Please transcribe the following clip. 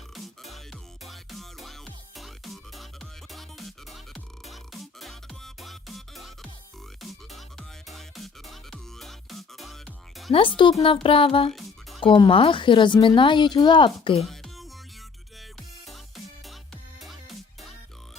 Наступна вправа. Комахи розминають лапки.